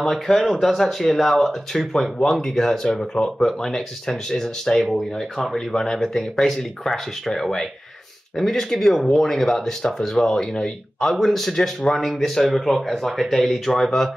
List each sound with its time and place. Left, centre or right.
0.0 s speech: centre
8.4 s speech: centre
9.9 s speech: centre